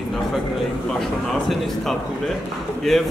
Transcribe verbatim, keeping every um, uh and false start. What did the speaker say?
Նախագահի պաշտոնը արդեն իսկ թափուր է եւ։